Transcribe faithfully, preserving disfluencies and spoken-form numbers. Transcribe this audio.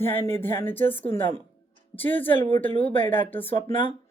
అధ్యాయాన్ని ధ్యానం చేసుకుందాం. జీవజల ఊటలు బై డాక్టర్ Swapna.